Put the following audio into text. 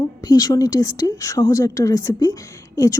ভীষণই টেস্টি, সহজ একটা রেসিপি। এঁচোড়।